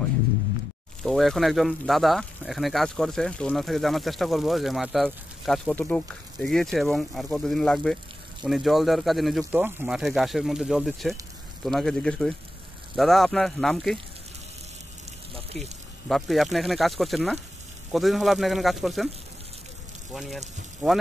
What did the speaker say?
তো এখন একজন দাদা এখানে কাজ করছে, তো ওনার থেকে জানার চেষ্টা করব যে মাঠটার কাজ কতটুক এগিয়েছে এবং আর কতদিন লাগবে। উনি জল দেওয়ার কাজে নিযুক্ত, মাঠে ঘাসের মধ্যে জল দিচ্ছে। তো ওনাকে জিজ্ঞেস করি, দাদা আপনার নাম কি? বাপ্পি। বাপ্পি, আপনি এখানে কাজ করছেন না? কতদিন হলো আপনি এখানে কাজ করছেন? 1 ইয়ার। 1।